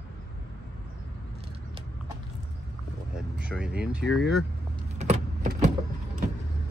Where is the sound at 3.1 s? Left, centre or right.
Centre.